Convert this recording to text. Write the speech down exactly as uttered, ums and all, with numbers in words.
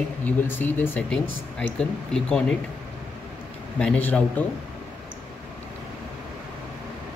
You will see the settings icon, click on it, manage router.